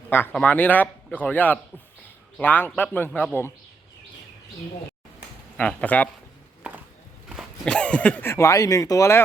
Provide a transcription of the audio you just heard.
อ่ะประมาณนี้นะครับเดี๋ยวขออนุญาต ล้างแป๊บหนึ่งนะครับผม อ่ะนะครับ มาอีกหนึ่งตัวแล้ว